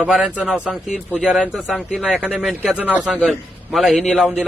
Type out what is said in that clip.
दरबारांचं नाव सांगतील, पुजाऱ्यांचं सांगतील ना एखाद्या मेंढक्याचं नाव सांगल, मला हिनी लावून दिलं.